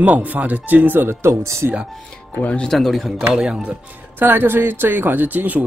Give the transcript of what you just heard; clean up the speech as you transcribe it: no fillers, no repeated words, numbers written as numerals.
冒发着金色的斗气啊，果然是战斗力很高的样子。再来就是这一款是金属。